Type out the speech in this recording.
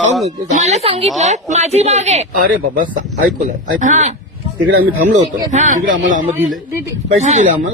मला सांगितलं, माझी बाग आहे. अरे बाबा, ऐकलं ऐकलं. तिकडे आम्ही थांबलो होतो, तिकडे आम्हाला दिले, पैसे दिले आम्हाला.